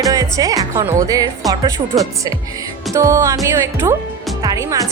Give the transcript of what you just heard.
রয়েছে, এখন ওদের ফটোশ্যুট হচ্ছে, তো আমিও একটু তারই মাঝ।